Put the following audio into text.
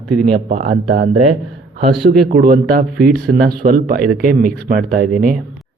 ಹಾಕ್ತಿದ್ದೀನಿ ಅಪ್ಪ ಅಂತ ಅಂದರೆ, ಹಸುಗೆ ಕೊಡುವಂಥ ಫೀಡ್ಸನ್ನು ಸ್ವಲ್ಪ ಇದಕ್ಕೆ ಮಿಕ್ಸ್ ಮಾಡ್ತಾ ಇದ್ದೀನಿ.